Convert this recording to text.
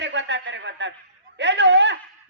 ಗೊತ್ತಾತ್ರಿ, ಗೊತ್ತಾತ್. ಏನು?